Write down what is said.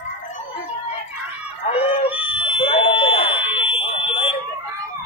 Hello, सुनाई नहीं दे रहा है?